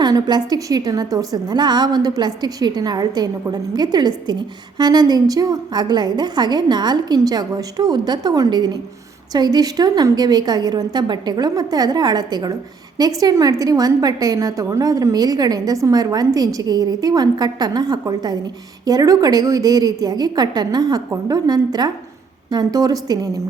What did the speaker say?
ನಾನು ಪ್ಲಾಸ್ಟಿಕ್ ಶೀಟನ್ನು ತೋರಿಸಿದ್ನಲ್ಲ, ಆ ಒಂದು ಪ್ಲಾಸ್ಟಿಕ್ ಶೀಟಿನ ಅಳತೆಯನ್ನು ಕೂಡ ನಿಮಗೆ ತಿಳಿಸ್ತೀನಿ. 11 ಇಂಚು ಅಗಲ ಇದೆ, ಹಾಗೆ 4 ಇಂಚು ಆಗುವಷ್ಟು ಉದ್ದ ತೊಗೊಂಡಿದ್ದೀನಿ. ಸೊ ಇದಿಷ್ಟು ನಮಗೆ ಬೇಕಾಗಿರುವಂಥ ಬಟ್ಟೆಗಳು ಮತ್ತು ಅದರ ಅಳತೆಗಳು. ನೆಕ್ಸ್ಟ್ ಏನು ಮಾಡ್ತೀನಿ, ಒಂದು ಬಟ್ಟೆಯನ್ನು ತೊಗೊಂಡು ಅದ್ರ ಮೇಲ್ಗಡೆಯಿಂದ ಸುಮಾರು 1 ಇಂಚಿಗೆ ಈ ರೀತಿ ಒಂದು ಕಟ್ಟನ್ನು ಹಾಕ್ಕೊಳ್ತಾ ಇದ್ದೀನಿ. ಎರಡೂ ಕಡೆಗೂ ಇದೇ ರೀತಿಯಾಗಿ ಕಟ್ಟನ್ನು ಹಾಕ್ಕೊಂಡು ನಂತರ ನಾನು ತೋರಿಸ್ತೀನಿ ನಿಮಗೆ.